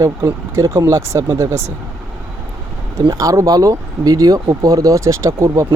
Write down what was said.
কীরকম লাগছে আপনাদের কাছে। তো আমি আরও ভালো ভিডিও উপহার দেওয়ার চেষ্টা করবো আপনাদের।